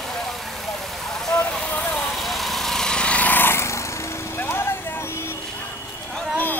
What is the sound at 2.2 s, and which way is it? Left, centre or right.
Lawn mower, centre.